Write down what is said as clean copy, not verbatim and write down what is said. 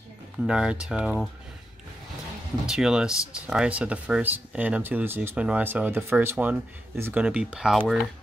Naruto tier list. Alright, so the first, and I'm too lazy to explain why, so the first one is going to be power.